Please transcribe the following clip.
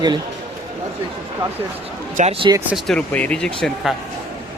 गेले? 461 रुपये रिजेक्शन खा.